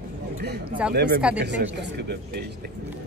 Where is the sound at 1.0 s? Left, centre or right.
Right.